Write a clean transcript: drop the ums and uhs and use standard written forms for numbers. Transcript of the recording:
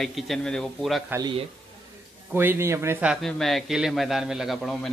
Kitchen में देखो पूरा खाली है, कोई नहीं अपने साथ में, मैं अकेले मैदान में लगा पड़ा हूँ। मैंने।